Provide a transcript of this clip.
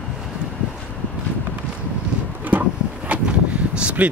Split.